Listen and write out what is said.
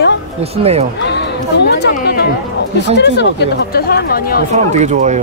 예, 순해요. 너무 착하다. 네, 스트레스 받겠다. 갑자기 사람 많이 와서. 사람 되게 좋아해요.